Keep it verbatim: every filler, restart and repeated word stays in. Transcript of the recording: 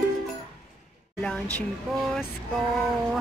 Lunch in Costco.